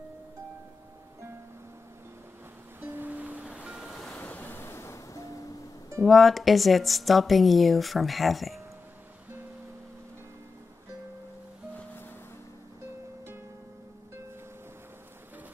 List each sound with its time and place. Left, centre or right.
2.8 s music: right
3.5 s waves: centre
4.2 s waves: left
6.0 s a woman's voice: centre